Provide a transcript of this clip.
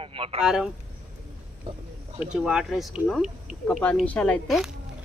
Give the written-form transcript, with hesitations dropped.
కారం కొంచెం వాటర్ వేసుకున్నాం. ఒక 10 నిమిషాలు అయితే.